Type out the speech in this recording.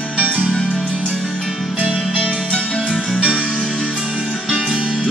(no speech)